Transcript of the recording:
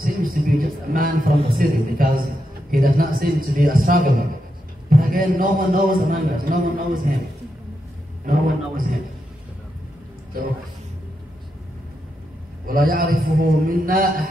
Seems to be just a man from the city because he does not seem to be a traveler. But again, no one knows among us. No one knows him. No one knows him. So, ولا يعرفه منا.